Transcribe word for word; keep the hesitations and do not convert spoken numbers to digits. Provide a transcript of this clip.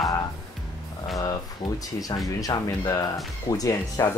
呃服务器上云上面的固件下载。